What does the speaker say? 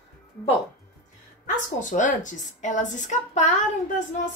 Bom, as consoantes, elas escaparam das nossas